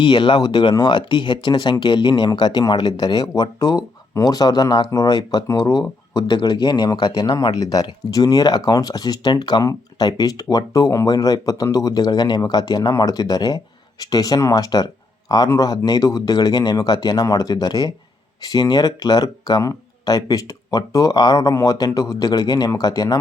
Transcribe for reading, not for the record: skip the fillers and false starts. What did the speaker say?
ಈ ಎಲ್ಲ ಹುದ್ದೆಗಳನ್ನು ಅತಿ ಹೆಚ್ಚಿನ ಸಂಖ್ಯೆಯಲ್ಲಿ ನೇಮಕಾತಿ ಮಾಡಲಿದ್ದಾರೆ. ಒಟ್ಟು 3423 ಹುದ್ದೆಗಳಿಗೆ ನೇಮಕಾತಿಯನ್ನು ಮಾಡಲಿದ್ದಾರೆ. Junior accounts assistant cum typist ಒಟ್ಟು 921 ಹುದ್ದೆಗಳಿಗೆ ನೇಮಕಾತಿಯನ್ನು ಮಾಡುತ್ತಿದ್ದಾರೆ. ಸ್ಟೇಷನ್ ಮಾಸ್ಟರ್ 615 ಹುದ್ದೆಗಳಿಗೆ ನೇಮಕಾತಿಯನ್ನು ಮಾಡುತ್ತಿದ್ದಾರೆ. Senior clerk come typist ಒಟ್ಟು 638 ಹುದ್ದೆಗಳಿಗೆ ನೇಮಕಾತಿಯನ್ನು.